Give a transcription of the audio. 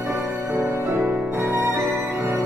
(no speech)